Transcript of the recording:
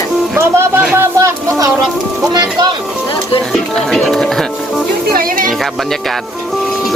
บ่บ่บ่บ่บ่บ่เขาหรอกบ่มากล้อง อยู่ที่ไหนแม่ นี่ครับบรรยากาศ